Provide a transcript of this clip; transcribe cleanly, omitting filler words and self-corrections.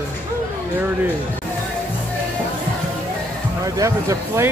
There it is. All right, that was a